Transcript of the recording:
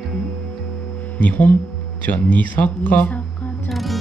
日本、違う、二坂。二坂茶。